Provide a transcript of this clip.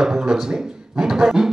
భూములు వచ్చినాయి. వీటిపై.